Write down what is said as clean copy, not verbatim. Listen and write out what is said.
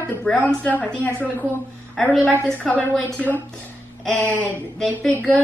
The braille and stuff, I think that's really cool. I really like this colorway too, and they fit good.